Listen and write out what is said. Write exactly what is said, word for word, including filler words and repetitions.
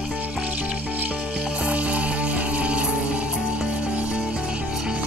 (no speech)